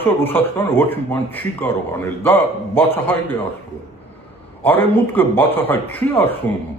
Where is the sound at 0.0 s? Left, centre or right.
Centre.